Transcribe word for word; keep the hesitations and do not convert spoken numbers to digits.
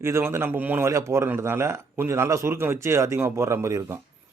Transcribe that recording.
இது வந்து நம்ம மூணு வழியாக போடுறதுனால கொஞ்சம் நல்லா சுருக்கம் வச்சு அதிகமாக போடுற மாதிரி இருக்கும்.